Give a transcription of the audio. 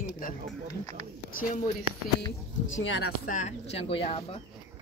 Tinha murici, tinha araçá, tinha goiaba.